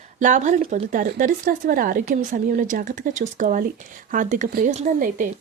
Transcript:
లాభాలను పొందుతారు. ధనుసు రాశి వారి ఆరోగ్యం ఈ సమయంలో జాగ్రత్తగా చూసుకోవాలి. ఆర్థిక ప్రయోజనాన్ని అయితే